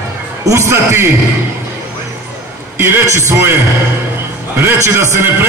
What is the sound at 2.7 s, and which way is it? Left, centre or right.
Speech, right.